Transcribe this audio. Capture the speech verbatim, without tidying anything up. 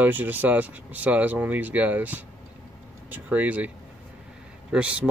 Shows you the size, size on these guys. It's crazy. They're small.